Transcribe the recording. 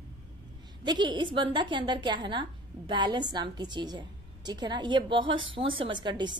देखिए इस बंदा के अंदर क्या है ना, बैलेंस नाम की चीज है, ठीक है ना। ये बहुत सोच समझ कर।